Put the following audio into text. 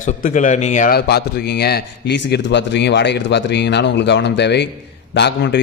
சொத்துக்களை நீங்கள் யாராவது பார்த்துட்ருக்கீங்க, லீஸுக்கு எடுத்து பார்த்துருக்கீங்க, வாடகைக்கு எடுத்து பார்த்துருக்கீங்கனாலும் உங்களுக்கு கவனம் தேவை. டாக்குமெண்ட்.